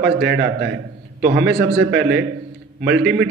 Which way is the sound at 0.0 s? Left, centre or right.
Right.